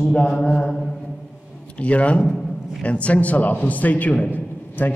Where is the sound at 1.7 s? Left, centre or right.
Left.